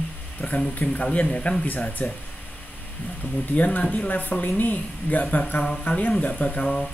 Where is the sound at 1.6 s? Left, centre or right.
Left.